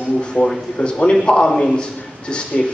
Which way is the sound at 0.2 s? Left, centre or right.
Left.